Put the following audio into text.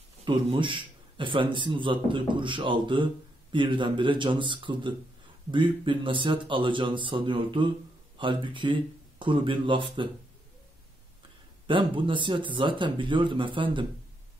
Durmuş, efendisinin uzattığı kuruşu aldı, birdenbire canı sıkıldı. Büyük bir nasihat alacağını sanıyordu, halbuki kuru bir laftı. Ben bu nasihatı zaten biliyordum efendim.